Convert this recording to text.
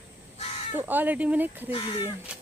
तो ऑलरेडी मैंने खरीद लिए हैं।